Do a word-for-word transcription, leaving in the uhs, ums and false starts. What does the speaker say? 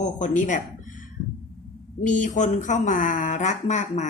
คนนี้แบบ มีคนเข้ามารักมากมาย